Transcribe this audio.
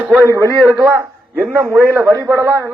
கோயிலுக்கு வெளியே இருக்கலாம், என்ன முறையில வழிபடலாம்.